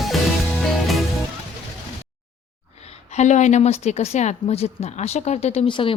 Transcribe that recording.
Hello, हाय, नमस्ते. कसे आहात? मजेत ना? आशा करते तुम्ही सगळे.